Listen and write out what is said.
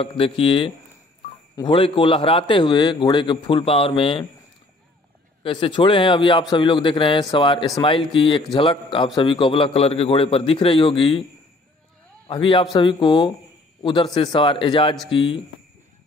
देखिए घोड़े को लहराते हुए घोड़े के फुल पावर में कैसे छोड़े हैं। अभी आप सभी लोग देख रहे हैं सवार इस्माइल की एक झलक आप सभी को अबला कलर के घोड़े पर दिख रही होगी। अभी आप सभी को उधर से सवार एजाज की।